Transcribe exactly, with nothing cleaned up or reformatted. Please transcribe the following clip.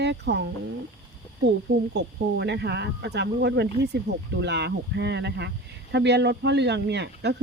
ขของ ปู่ภูมิกกโพนะคะ ประจำงวดวันที่ สิบหก ตุลาหกสิบห้า นะคะ ทะเบียนรถพ่อเรืองเนี่ยก็คือ